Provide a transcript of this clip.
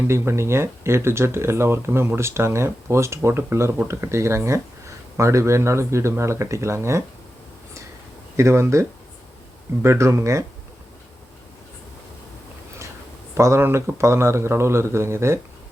Painting பண்ணிங்க. A to Z எல்லா ஒர்க்குமே முடிச்சிட்டாங்க. போஸ்ட் போட்டு பில்லர் போட்டு கட்டிக்கிறாங்க. மறுபடியும் வேணுனாலும் வீடு மேலே கட்டிக்கலாங்க. இது வந்து பெட்ரூமுங்க. 11க்கு 16ங்கிற அளவில் இருக்குதுங்க இது.